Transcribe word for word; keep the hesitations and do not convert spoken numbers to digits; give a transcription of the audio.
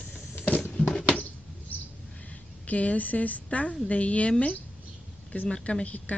Que es esta de I M, que es marca mexicana.